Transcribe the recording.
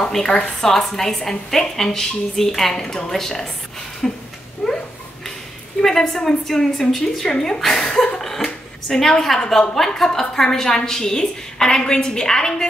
Make our sauce nice and thick and cheesy and delicious. You might have someone stealing some cheese from you. So now we have about 1 cup of Parmesan cheese, and I'm going to be adding this.